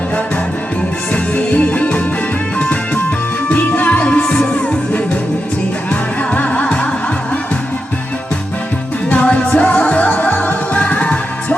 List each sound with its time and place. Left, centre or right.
1.1 s music: left
5.9 s music: left
9.0 s music: left